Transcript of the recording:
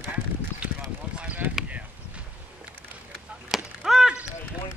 Bat? Do I want my bat? Yeah.